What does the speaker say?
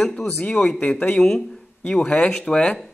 581 e o resto é